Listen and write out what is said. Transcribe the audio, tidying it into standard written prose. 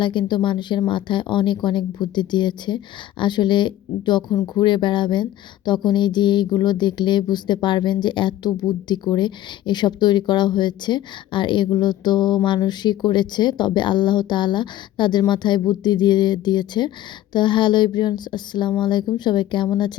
কিন্তু মানুষের মাথায় অনেক অনেক বুদ্ধি দিয়েছে। আসলে যখন ঘুরে বেড়াবেন তখন এই যে এইগুলো দেখলে বুঝতে পারবেন যে এত বুদ্ধি করে এসব তৈরি করা হয়েছে। আর এগুলো তো মানুষই করেছে, তবে আল্লাহ তাআলা তাদের মাথায় বুদ্ধি দিয়ে দিয়েছে। তো হ্যালো এভরিওয়ান, আসসালামু আলাইকুম, সবাই কেমন আছেন?